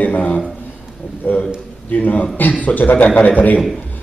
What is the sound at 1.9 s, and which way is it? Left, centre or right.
A man's voice, left.